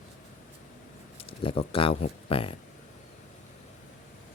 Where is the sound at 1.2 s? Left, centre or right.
Left.